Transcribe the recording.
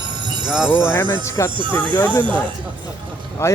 O hemen çıkarttı seni, gördün mü?